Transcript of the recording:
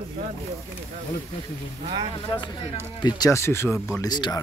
8500 बोली स्टार्ट।